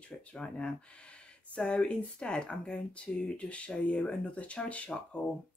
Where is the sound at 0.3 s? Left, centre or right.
Centre.